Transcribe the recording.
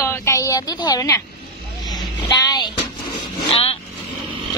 Cây tiếp theo nữa nè. Đây. Đó.